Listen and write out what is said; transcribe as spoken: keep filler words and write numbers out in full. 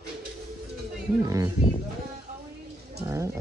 Hmm. All right.